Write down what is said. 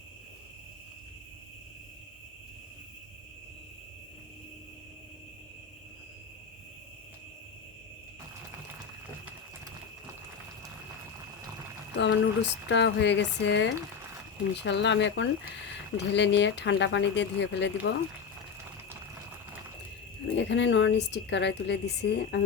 তো আমার নুডলসটা হয়ে গেছে ইনশাল্লাহ। আমি এখন ঢেলে নিয়ে ঠান্ডা পানি দিয়ে ধুয়ে ফেলে দিব। আমি এখানে নন স্টিক কড়াই তুলে দিছি। আমি।